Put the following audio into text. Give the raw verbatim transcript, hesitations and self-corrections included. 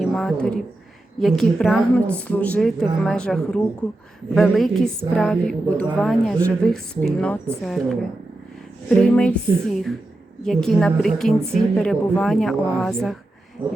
Реаніматорів, які прагнуть служити в межах руху великій справі будування живих спільнот церкви. Прийми всіх, які наприкінці перебування в оазах.